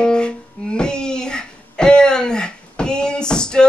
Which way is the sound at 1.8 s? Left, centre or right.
Centre.